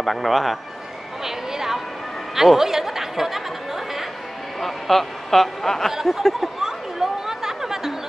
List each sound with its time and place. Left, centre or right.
0.0 s speech: centre
1.2 s a woman's voice: centre
4.6 s speech: centre
5.9 s speech: centre
6.6 s chatter: centre